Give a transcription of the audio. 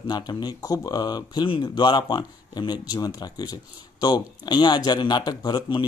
નાટ્યમને ખૂબ ફિલ્મ દ્વારા પણ એમણે જીવંત રાખ્યું છે. તો અહીંયા જ્યારે નાટક ભરતમુનિ.